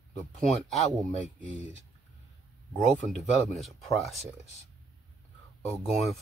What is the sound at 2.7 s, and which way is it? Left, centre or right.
Speech, centre.